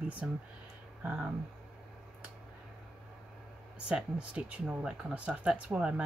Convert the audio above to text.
some satin stitch and all that kind of stuff. That's why I